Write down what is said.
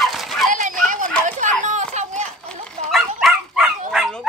Đây là nhà em còn mới cho ăn no xong ấy ạ. Còn lúc đó nó còn ăn cường hơn. Lúc.